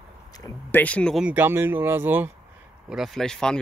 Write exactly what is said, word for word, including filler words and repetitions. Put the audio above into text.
Bächen rumgammeln oder so. Oder vielleicht fahren wir.